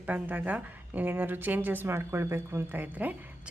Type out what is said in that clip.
ಬಂದಾಗ ನೀವೇನಾದ್ರು ಚೇಂಜಸ್ ಮಾಡ್ಕೊಳ್ಬೇಕು ಅಂತ ಇದ್ದರೆ.